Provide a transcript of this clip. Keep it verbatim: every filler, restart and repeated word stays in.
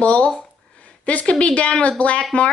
This could be done with black marker.